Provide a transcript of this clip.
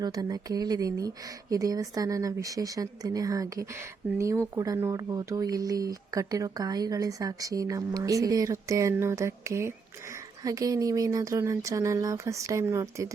ಇರೋದನ್ನು ಕೇಳಿದ್ದೀನಿ. ಈ ದೇವಸ್ಥಾನನ ವಿಶೇಷತೆಯೇ ಹಾಗೆ. ನೀವು ಕೂಡ ನೋಡ್ಬೋದು, ಇಲ್ಲಿ ಕಟ್ಟಿರೋ ಕಾಯಿಗಳೇ ಸಾಕ್ಷಿ ನಮ್ಮ ಈಡೇರುತ್ತೆ ಅನ್ನೋದಕ್ಕೆ. ಹಾಗೆ ನೀವೇನಾದರೂ ನನ್ನ ಚಾನಲ್ನ ಫಸ್ಟ್ ಟೈಮ್ ನೋಡ್ತಿದ್ರೆ.